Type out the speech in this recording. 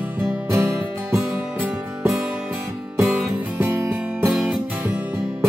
(no speech)